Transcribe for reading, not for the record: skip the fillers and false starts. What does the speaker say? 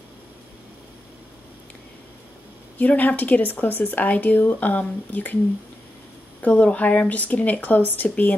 You don't have to get as close as I do. You can go a little higher. I'm just getting it close to be in